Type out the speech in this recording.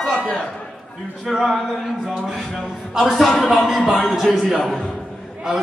Fuck yeah. Future Islands on the shelf. I was talking about me buying the Jay-Z album.